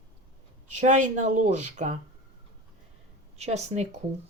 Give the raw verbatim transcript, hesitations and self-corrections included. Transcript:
Чайна ложка часнику.